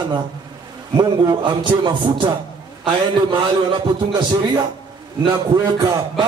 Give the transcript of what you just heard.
Mungu amtie mafuta aende mahali wanapotunga sheria na kuweka.